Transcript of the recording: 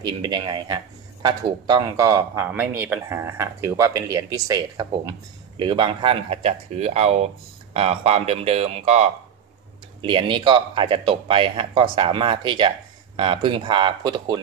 พิมพ์เป็นยังไงฮะถ้าถูกต้องก็ไม่มีปัญหาฮะถือว่าเป็นเหรียญพิเศษครับผมหรือบางท่านอาจจะถือเอาความเดิมๆก็ เหรียญนี้ก็อาจจะตกไปฮะก็สามารถที่จะ พึ่งพาพุทธคุณ